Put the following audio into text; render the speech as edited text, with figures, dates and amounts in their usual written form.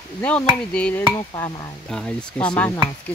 Nem o nome dele, ele não faz mais. Ah, ele esqueceu. Faz mais não, esqueceu.